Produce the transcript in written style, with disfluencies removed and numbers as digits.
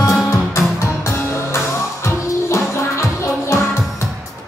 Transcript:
哎呀呀，哎呀呀。